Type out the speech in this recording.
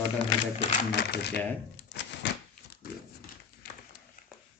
Order होता है question mark क्या है।